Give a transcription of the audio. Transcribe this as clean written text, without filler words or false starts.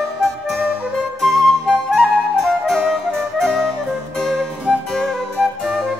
(no speech)